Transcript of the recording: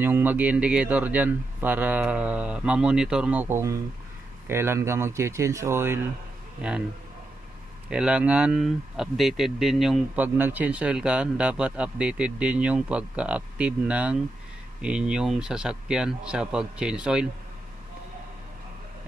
Yung mag-indicator dyan para ma-monitor mo kung kailan ka mag-change oil. Yan. Kailangan updated din yung pag nag-change oil ka, dapat updated din yung pagka-active ng inyong sasakyan sa pag-change oil.